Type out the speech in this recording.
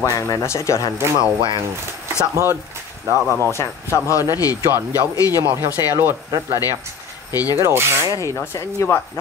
Vàng này nó sẽ trở thành cái màu vàng sậm hơn. Đó, và màu sậm hơn nó thì chuẩn giống y như màu theo xe luôn, rất là đẹp. Thì những cái đồ Thái thì nó sẽ như vậy.